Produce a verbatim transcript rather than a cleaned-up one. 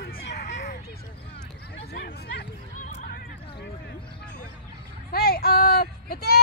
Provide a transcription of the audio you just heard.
Hey, uh, Mateo!